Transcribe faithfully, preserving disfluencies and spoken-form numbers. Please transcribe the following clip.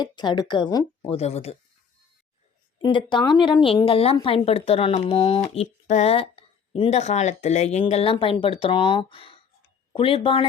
தடுக்கவும் உதவுது. இந்த தாமிரம் எங்கெல்லாம் பயன்படுத்துகிறோம் நம்ம? இப்போ இந்த காலத்தில் எங்கெல்லாம் பயன்படுத்துகிறோம்? குளிர்பான.